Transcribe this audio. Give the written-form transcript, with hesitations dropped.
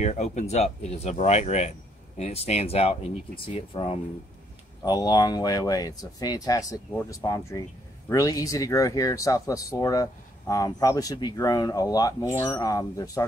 Here opens up, it is a bright red and it stands out, and you can see it from a long way away. It's a fantastic, gorgeous palm tree. Really easy to grow here in Southwest Florida. Probably should be grown a lot more. They're starting.